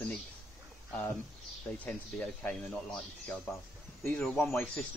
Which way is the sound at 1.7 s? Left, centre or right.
Centre.